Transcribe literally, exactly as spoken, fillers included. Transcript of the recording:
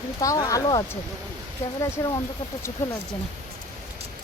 কিন্তু তাও আলো আছে, ক্যামেরা সেরকম অন্ধকারটা চোখে লাগছে না।